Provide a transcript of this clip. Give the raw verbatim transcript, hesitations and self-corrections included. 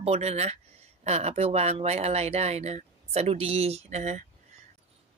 บนนะนะ อ่าเอาไปวางไว้อะไรได้นะสดุดีนะฮะ